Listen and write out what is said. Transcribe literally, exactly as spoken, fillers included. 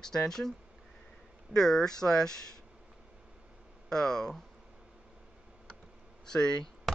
Extension dir slash oh. See.